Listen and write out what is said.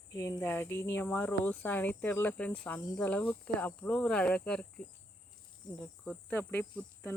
இந்த அடீனியமாக ரோஸானே தெரில ஃப்ரெண்ட்ஸ், அந்த அளவுக்கு அவ்வளோ ஒரு அழகாக இருக்குது. இந்த கொத்து அப்படியே புத்தன்.